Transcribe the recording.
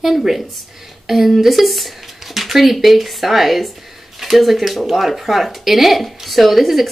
And rinse. And this is a pretty big size. Feels like there's a lot of product in it. So this is